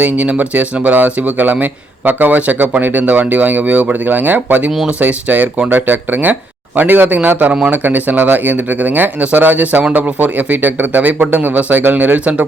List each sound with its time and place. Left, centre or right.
0.0 s speech: right